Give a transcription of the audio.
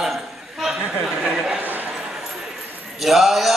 జాయ.